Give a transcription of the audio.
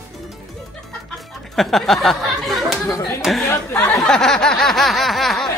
全然合ってない。